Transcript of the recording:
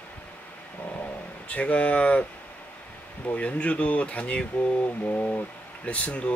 제가 뭐 연주도 다니고 뭐 레슨도